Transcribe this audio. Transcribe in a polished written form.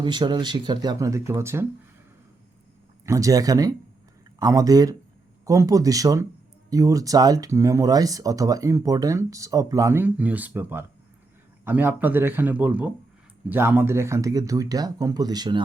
বিষয়টা হলো, শিক্ষার্থী, আপনারা দেখতে পাচ্ছেন যে এখানে আমাদের composition your child memorise অথবা importance of learning news paper. আমি আপনাদের এখানে বলবো যে আমাদের এখান থেকে দুইটা কম্পোজিশনে।